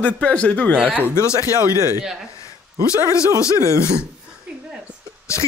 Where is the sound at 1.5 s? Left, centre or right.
Right.